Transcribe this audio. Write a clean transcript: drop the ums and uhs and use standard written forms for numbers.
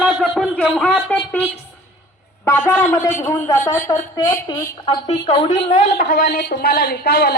जपून जेव्हा ते पीक बाजारामध्ये घेऊन जात आहे, तर ते पीक अगदी कवडीमोल भावाने तुम्हाला विकावं.